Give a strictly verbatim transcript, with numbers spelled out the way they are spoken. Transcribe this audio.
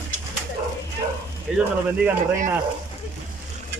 Que Dios me lo bendiga, mi reina.